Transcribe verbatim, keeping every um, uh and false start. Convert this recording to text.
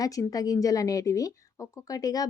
చింతగింజలు అనేటివి ఒక్కొక్కటిగా.